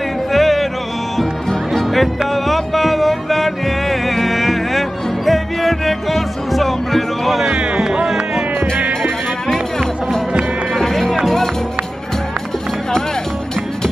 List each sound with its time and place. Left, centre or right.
0.3 s music: centre
2.0 s music: centre
7.5 s music: right
8.7 s music: right
9.5 s music: centre